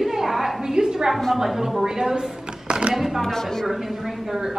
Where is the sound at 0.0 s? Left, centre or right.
Centre.